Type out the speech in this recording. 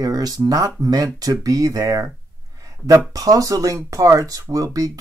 Not meant to be there, the puzzling parts will begin.